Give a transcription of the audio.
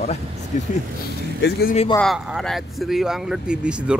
Alright, excuse me. Excuse me po. Alright, si Rio Angler TV, si.